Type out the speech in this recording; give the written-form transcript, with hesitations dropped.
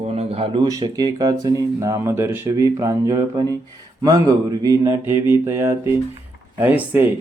कोण घालू शके काचनी, नाम दर्शवी प्रांजळपणी, मग उर्वी न ठेवी तया ते. ऐसे.